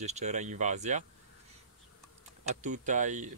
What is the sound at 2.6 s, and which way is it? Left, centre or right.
Speech, right.